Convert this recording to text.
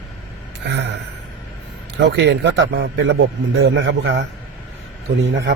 เข้าเครนก็ตัดมาเป็นระบบเหมือนเดิมนะครับลูกค้า ตัวนี้นะครับ